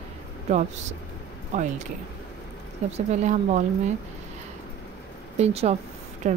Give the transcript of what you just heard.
Drops oil के। सबसे पहले हम बॉल में पिंच ऑफ।